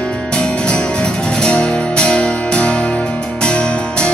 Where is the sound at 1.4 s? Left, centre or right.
Centre.